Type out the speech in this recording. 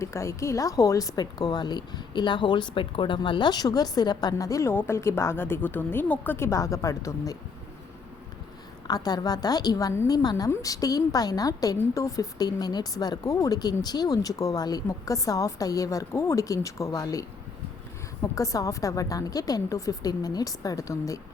బీరకాయకి ఇలా హోల్స్ పెట్టుకోవాలి. ఇలా హోల్స్ పెట్టుకోవడం వల్ల షుగర్ సిరప్ అన్నది లోపలికి బాగా దిగుతుంది, ముక్కకి బాగా పడుతుంది. ఆ తర్వాత ఇవన్నీ మనం స్టీమ్ పైన 10 to 15 minutes వరకు ఉడికించి ఉంచుకోవాలి. ముక్క సాఫ్ట్ అయ్యే వరకు ఉడికించుకోవాలి. ముక్క సాఫ్ట్ అవ్వటానికి 10 to 15 minutes పడుతుంది.